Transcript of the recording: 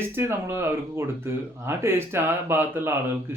നമ്മൾ അവർക്ക് കൊടുത്ത് ആ ടേസ്റ്റ് ആ ഭാഗത്തുള്ള ആളുകൾക്ക്.